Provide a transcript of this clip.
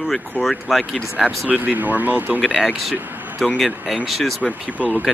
Record like it is absolutely normal. Don't get anxious when people look at